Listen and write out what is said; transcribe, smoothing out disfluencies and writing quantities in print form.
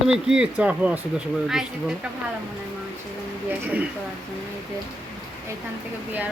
তুমি কি চাপ আছো দেশের উদ্দেশ্যে বলো? আইসি একটা ভালো মনের মানুষের জন্য বিয়ে শাদী করার জন্য, এই যে এখান থেকে বিয়ার।